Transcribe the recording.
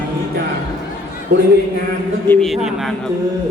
นี้จาก บริเวณงานก็คือ พี่ๆทีมงานครับ เจอ